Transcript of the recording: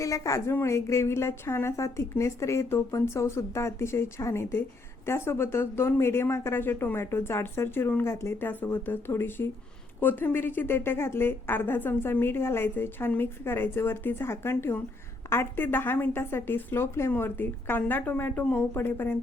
काजूमुळे ग्रेव्हीला छान असा थिकनेस तर येतो, पण चवसुद्धा अतिशय छान येते. त्यासोबतच 2 मीडियम आकाराचे टोमॅटो जाडसर चिरून घातले. त्यासोबतच थोडीशी कोथिंबीरीची देठं घातले, अर्धा चमचा मीठ घालायचे, छान मिक्स करायचे. वरती झाकण ठेवून 8 ते 10 मिनिटांसाठी स्लो फ्लेमवरती कांदा टोमॅटो मऊ पडेपर्यंत.